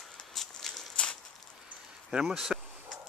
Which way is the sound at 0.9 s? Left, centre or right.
Centre.